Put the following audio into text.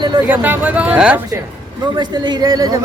হ্যাঁ?